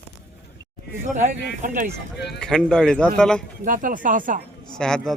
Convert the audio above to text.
जोड आहे खंडाळीचा. खंडाळी. दाताला? दाताला सहा सहा. सहा दात.